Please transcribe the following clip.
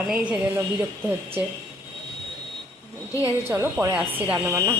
নেই, সেজন্য বিরক্ত হচ্ছে। ঠিক আছে, চলো পরে আসছি, রান্নাবান্না।